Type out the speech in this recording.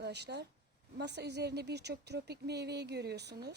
Arkadaşlar, masa üzerinde birçok tropik meyveyi görüyorsunuz.